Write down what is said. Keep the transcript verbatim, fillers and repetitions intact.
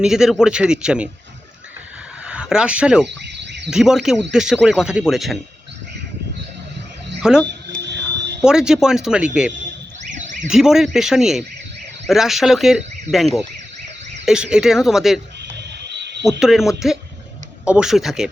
নিজেদের উপরে ছেড়ে দিচ্ছি আমি। রাজশ্যালক ধীবরকে উদ্দেশ্য করে কথাটি বলেছেন। হলো। পরের যে পয়েন্টস তোমরা লিখবে, ধীবরের পেশা নিয়ে রাজশ্যালকের ব্যঙ্গ, এটা যেন তোমাদের উত্তরের মধ্যে অবশ্যই থাকে।